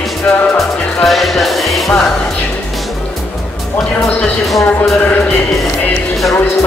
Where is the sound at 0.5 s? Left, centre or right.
Centre.